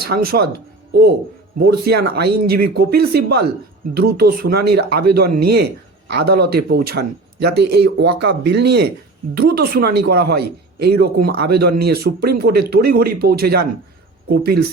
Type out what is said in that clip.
সাংসদ ও বর্ষিয়ান আইনজীবী কপিল সিব্বল দ্রুত শুনানির আবেদন নিয়ে আদালতে পৌঁছান, যাতে এই ওয়াকফ বিল নিয়ে দ্রুত শুনানি করা হয়। এই রকম আবেদন নিয়ে সুপ্রিম কোর্টে তড়িঘড়ি পৌঁছে যান কপিল।